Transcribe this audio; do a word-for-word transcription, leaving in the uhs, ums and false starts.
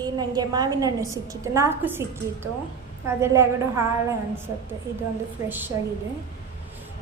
ನನಗೆ ಮಾವಿನ ಹಣ್ಣು ಸಿಕ್ಕಿತು, ನಾಲ್ಕು ಸಿಕ್ಕಿತು. ಅದೆಲ್ಲ ಎರಡು ಹಾಳು ಅನಿಸುತ್ತೆ, ಇದೊಂದು ಫ್ರೆಶ್ ಆಗಿದೆ.